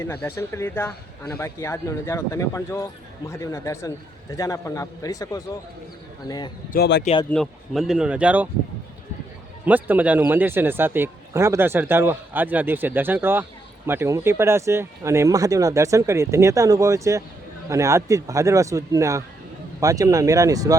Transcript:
દર્શન કરી લીધા અને બાકી આજનો નજારો તમે પણ જુઓ. મહાદેવના દર્શન ધજાના પણ આપ કરી શકો છો. અને જો બાકી આજનો મંદિરનો નજારો, મસ્ત મજાનું મંદિર છે અને સાથે ઘણા બધા શ્રદ્ધાળુઓ આજના દિવસે દર્શન કરવા માટે ઉમટી પડ્યા છે અને મહાદેવના દર્શન કરી ધન્યતા અનુભવે છે. અને આજથી જ ભાદરવા સુદના પાંચમના મેળાની શરૂઆત.